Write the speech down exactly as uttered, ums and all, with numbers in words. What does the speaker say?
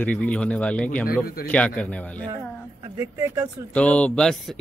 Reveal होने वाले हैं कि हम लोग क्या करने वाले हैं। अब देखते हैं कल। तो बस।